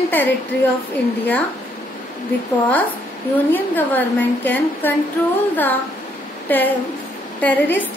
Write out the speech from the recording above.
Territory of India because Union government can control the terrorist.